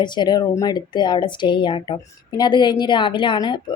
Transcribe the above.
ചെറിയ റൂം എടുത്ത് അവിടെ സ്റ്റേ ചെയ്യാം കേട്ടോ. പിന്നെ അത് കഴിഞ്ഞ് രാവിലെയാണ്.